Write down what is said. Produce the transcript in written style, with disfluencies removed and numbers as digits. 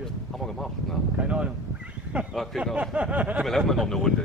Haben wir gemacht, ne? Keine Ahnung. Ah, genau. Wir laufen mal noch eine Runde.